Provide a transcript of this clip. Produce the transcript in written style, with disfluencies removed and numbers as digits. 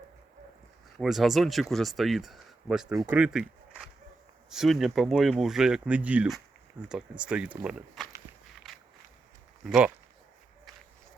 Ось газончик уже стоїть, бачите, укритий. Сьогодні, по-моєму, вже як неділю. Ну так він стоїть у мене. Да.